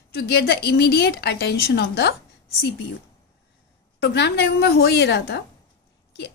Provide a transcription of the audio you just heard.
To get the immediate attention of the CPU. Program timing में हो ये रहा था कि